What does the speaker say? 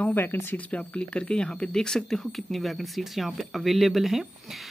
Vacant seats पे आप click करके यहाँ पे देख सकते हो कितनी वैकेंट सीट्स यहाँ पे अवेलेबल हैं।